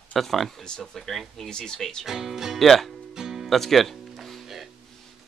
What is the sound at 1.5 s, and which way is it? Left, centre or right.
Speech, centre.